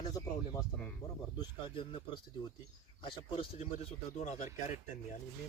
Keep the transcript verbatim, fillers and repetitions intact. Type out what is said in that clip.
पाण्याचा प्रॉब्लेम असताना, बरोबर, दुष्काळजन्य परिस्थिती होती, अशा परिस्थितीमध्ये सुद्धा दोन हजार कॅरेट त्यांनी आणि मी.